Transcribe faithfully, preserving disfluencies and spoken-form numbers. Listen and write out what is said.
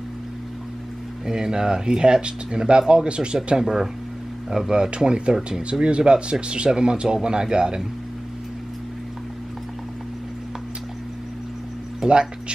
And uh, he hatched in about August or September of uh, twenty thirteen. So he was about six or seven months old when I got him. Black.